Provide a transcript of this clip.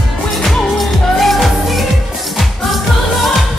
We're going up.